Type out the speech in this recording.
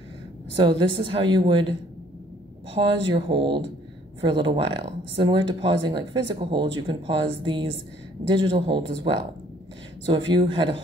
So this is how you would pause your hold for a little while. Similar to pausing like physical holds, you can pause these digital holds as well. So if you had a